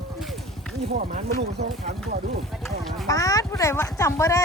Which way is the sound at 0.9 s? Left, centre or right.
Right.